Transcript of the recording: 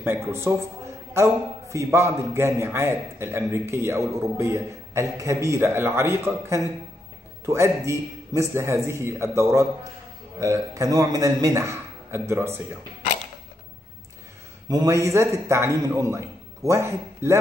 مايكروسوفت، أو في بعض الجامعات الأمريكية أو الأوروبية الكبيرة العريقة كانت تؤدي مثل هذه الدورات كنوع من المنح الدراسية. مميزات التعليم الأونلاين: واحد، لا.